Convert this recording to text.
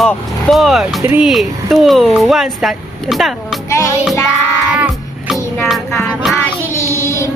4, 3, 2, 1, start. Kanta. Kailan pinakamadilim?